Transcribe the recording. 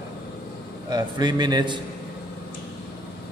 3 minutes.